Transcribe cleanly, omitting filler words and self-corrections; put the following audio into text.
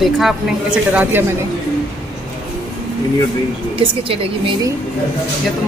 देखा आपने कैसे डरा दिया मैंने। In your dreams. किसकी चलेगी, मेरी या तुम?